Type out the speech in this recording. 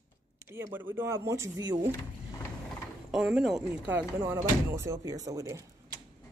Yeah, but we don't have much view. Oh, let me know me, because I don't want nobody know say up here, so we there.